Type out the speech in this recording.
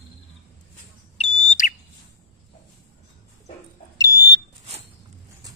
(no speech)